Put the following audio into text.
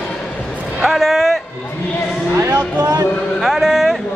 Allez! Allez Antoine! Allez!